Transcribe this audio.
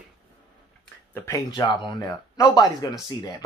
The paint job on there. Nobody's going to see that.